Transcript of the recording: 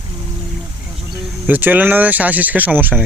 চলে না যায় শ্বাস সমস্যা নেই।